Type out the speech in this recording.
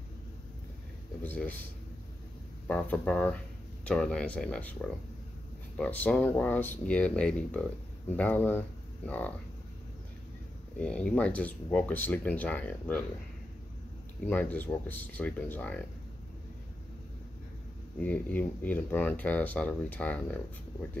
It was just bar for bar, Tory Lanez ain't messing with him. But song-wise, yeah, maybe, but battling, nah. Yeah, you might just woke a sleeping giant, really. You might just woke a sleeping giant. You done brought Cass out of retirement with